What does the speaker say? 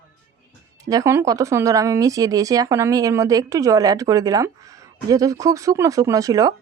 দেখুন কত সুন্দর আমি মিশিয়ে দিয়েছি। এখন আমি এর মধ্যে একটু জল অ্যাড করে দিলাম, যেহেতু খুব শুকনো শুকনো ছিল।